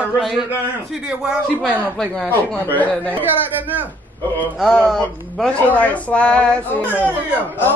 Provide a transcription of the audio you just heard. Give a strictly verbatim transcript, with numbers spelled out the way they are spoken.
She did what? She playing on the playground. She wanted to go there. You got out there now? Uh-oh. Uh, bunch of like slides. And, Yeah.